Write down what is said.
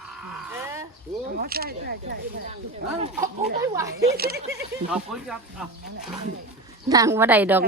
อ๋อใช่ใช่ใช่ใช่ ขอบคุณครับ นั่งว่าใดดอก